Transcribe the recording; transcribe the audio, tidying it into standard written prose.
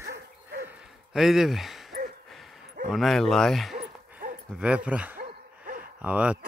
Ајде бе. Онај лај, вепра, а ова.